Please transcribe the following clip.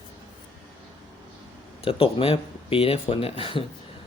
จะตกไหมปีนี้ฝนเนี่ย